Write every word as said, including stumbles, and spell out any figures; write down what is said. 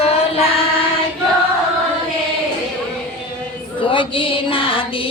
લાગ્યો રે. જોગીના.